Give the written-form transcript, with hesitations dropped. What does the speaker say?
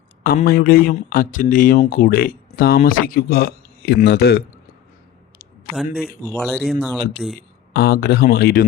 അമ്മയുടെയും അച്ഛന്റെയും കൂടെ താമസിക്കുക എന്നത് തന്റെ വളരെ നാളത്തെ ആഗ്രഹമായിരുന്നു.